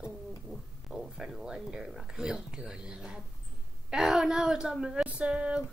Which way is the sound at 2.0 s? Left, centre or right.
Centre.